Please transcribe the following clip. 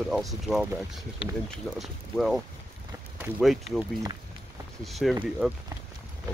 But also drawbacks, as I mentioned as well. The weight will be sincerely up.